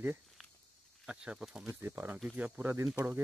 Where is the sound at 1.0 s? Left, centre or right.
Centre.